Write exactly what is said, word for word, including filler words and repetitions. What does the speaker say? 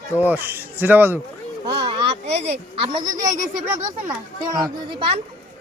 দশ, যেটা বাজুক। হ্যাঁ, আর এই যে আপনি যদি এই যে সেভেন আপ আছেন না, সেভেন আপ যদি পান।